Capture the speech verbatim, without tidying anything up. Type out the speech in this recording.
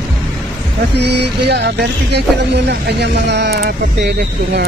Kasi kuya, uh, verification lang muna kanyang mga papeles kung uh,